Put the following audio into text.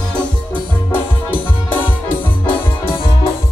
(no speech)